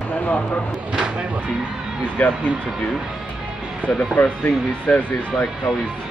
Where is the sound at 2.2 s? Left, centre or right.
Left.